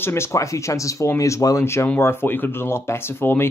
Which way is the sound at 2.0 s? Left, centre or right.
Left.